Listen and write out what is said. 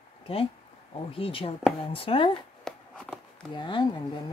Okay? Ohi Gel Cleanser. Yan. And then,